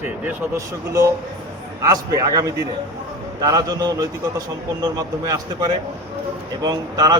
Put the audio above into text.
যে সদস্যগুলো আসবে আগামী দিনে, তারা যেন নৈতিকতা সম্পন্নর মাধ্যমে আসতে পারে এবং তারা।